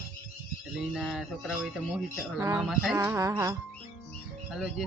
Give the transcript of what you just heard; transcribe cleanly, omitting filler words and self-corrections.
એટલે એના છોકરા હોય તો મોહિત ઓલા મામા થાય. હા હા હા. હાલો, જય.